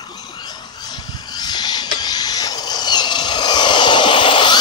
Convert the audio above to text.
(no speech)